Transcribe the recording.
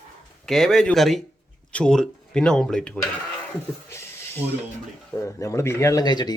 Cabbage കറി, ചോറ്, പിന്നെ ഓംപ്ലേറ്റ്. ഒരു ഓംപ്ലേറ്റ്. നമ്മൾ ബിരിയാണിയെല്ലാം കഴിച്ചിട്ട്.